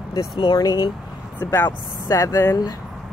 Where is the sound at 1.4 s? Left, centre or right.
Left.